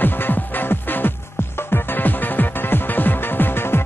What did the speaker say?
(no speech)